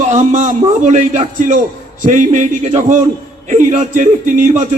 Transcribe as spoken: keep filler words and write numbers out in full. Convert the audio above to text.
আম্মা মা বলেই ডাকছিল, সেই মেয়েটিকে যখন এই রাজ্যের একটি নির্বাচন।